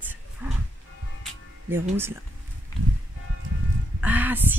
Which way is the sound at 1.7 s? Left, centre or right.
Centre.